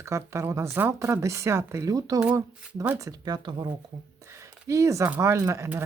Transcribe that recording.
Карта Таро на завтра, 10 лютого 2025 року. І загальна енергія.